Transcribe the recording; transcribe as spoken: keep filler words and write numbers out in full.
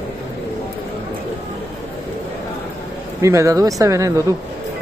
Mime, da dove stai venendo tu?